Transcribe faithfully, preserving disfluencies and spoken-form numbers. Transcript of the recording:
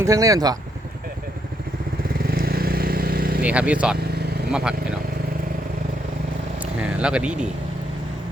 เทิงเลยมันเถอะ นี่ครับรีสอร์ทผมมาพักพี่น้อง เออแล้วก็ดีดี。